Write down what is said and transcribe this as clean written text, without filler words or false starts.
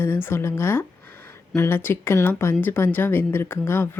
சொல்லுங்கள். நல்லா சிக்கன்லாம் பஞ்சு பஞ்சாக வெந்திருக்குங்க.